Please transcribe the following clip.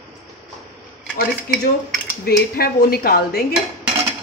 और इसकी जो वेट है वो निकाल देंगे।